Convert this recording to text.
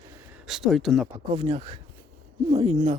Stoi to na pakowniach, no i na